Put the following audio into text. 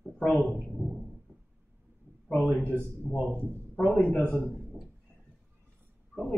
Proline. Proline just, well, proline doesn't. Proline.